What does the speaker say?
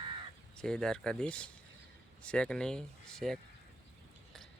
જય દ્વારકાધીશ. શેક નહીં શેક.